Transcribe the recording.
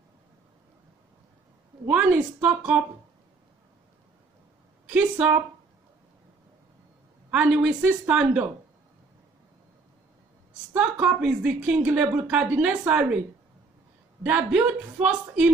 One is stuck up, kiss up, and we see stand up. Stuck up is the King Nebuchadnezzar that built first.